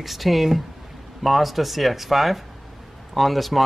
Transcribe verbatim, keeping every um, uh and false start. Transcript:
sixteen Mazda C X five. On this Mazda